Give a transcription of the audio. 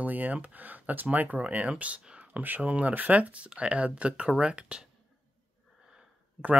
Milliamp. That's microamps. I'm showing that effect. I add the correct ground.